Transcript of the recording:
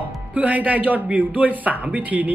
เพื่อให้ได้ยอดวิวด้วย 3 วิธีนี้